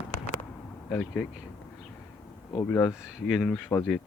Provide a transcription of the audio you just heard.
Erkek. O biraz yenilmiş vaziyette.